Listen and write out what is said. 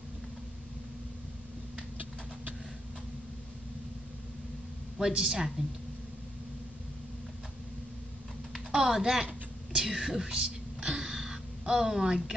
What just happened? Oh, that douche. Oh my god.